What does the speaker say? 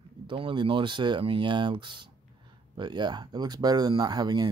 You don't really notice it. I mean, yeah, it looks, but yeah, it looks better than not having any.